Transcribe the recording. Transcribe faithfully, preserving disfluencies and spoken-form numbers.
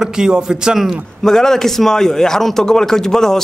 Warkii oo fidsan. Magaalada Kismaayo ee xarunta gobolka Jubbada Hoose.